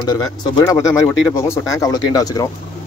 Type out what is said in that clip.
கொண்டு வருவேன். ஸோ புரினா பொறுத்த மாதிரி ஒட்டிட்டு போகும். ஸோ டேங்க் அவ்வளோ க்ளீனாக வச்சுக்கிறோம்.